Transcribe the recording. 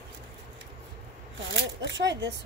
Let's try this.